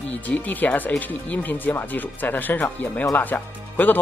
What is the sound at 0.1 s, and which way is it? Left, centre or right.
Speech, left.